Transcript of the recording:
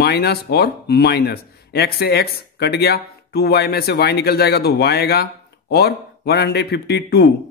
Minus और minus, x से x cut गया, 2y में से y निकल जाएगा तो y आएगा, और 152।